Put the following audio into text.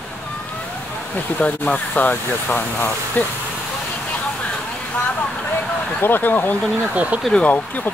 で、左マッサージ屋さんがあって、ここら辺は本当にね、こうホテルが大きいホ